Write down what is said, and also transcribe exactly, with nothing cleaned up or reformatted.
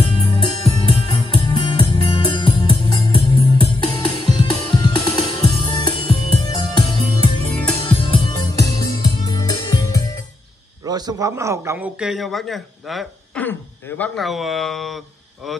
Rồi sản phẩm nó hoạt động ok nha bác nha. Đấy. Thì bác nào uh, uh,